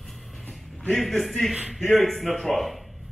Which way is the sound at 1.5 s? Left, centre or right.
Centre.